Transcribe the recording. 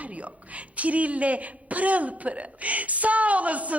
Yok. Trille pırıl pırıl. Sağ olasın.